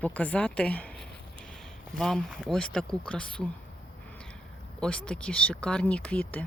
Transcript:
Показати вам ось таку красу. Ось такі шикарні квіти.